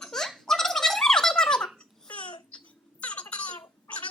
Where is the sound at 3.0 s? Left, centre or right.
Centre.